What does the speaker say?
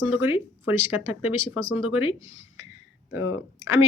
করি, পরিষ্কার থাকতে বেশি পছন্দ করি। তো আমি।